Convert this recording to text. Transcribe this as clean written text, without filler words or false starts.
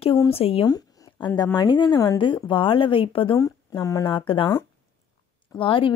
செய்யும். அந்த மனிதனை வந்து வாழ வைப்பதும் நம்ம நாக்கு தான். வாரி.